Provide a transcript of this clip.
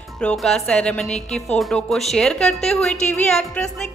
रोका सेरेमनी की फोटो को शेयर करते हुए टीवी एक्ट्रेस ने।